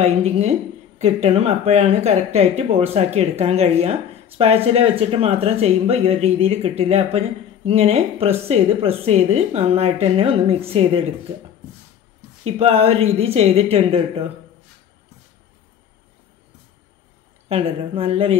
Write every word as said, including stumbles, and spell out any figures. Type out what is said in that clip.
Binding കിട്ടണം. അപ്പോഴാണ് കറക്റ്റായിട്ട് ബോൾസാക്കി എടുക്കാൻ കഴിയുക. സ്പാച്ചില വെച്ചിട്ട് മാത്രം ചെയ്യുമ്പോൾ ഈ ഒരു രീതിയിൽ കിട്ടില്ല. അപ്പം ഇങ്ങനെ പ്രസ് ചെയ്ത് പ്രസ് ചെയ്ത് നന്നായിട്ട് തന്നെ ഒന്ന് മിക്സ് ചെയ്തെടുക്കുക. ഇപ്പോൾ ആ ഒരു രീതി ചെയ്തിട്ടുണ്ട് കേട്ടോ. കണ്ടല്ലോ, നല്ല രീതിയിൽ.